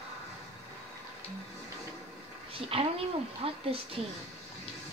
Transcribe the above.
See, I don't even want this team.